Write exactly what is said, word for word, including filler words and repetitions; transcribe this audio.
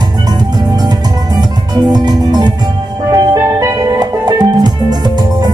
(no speech)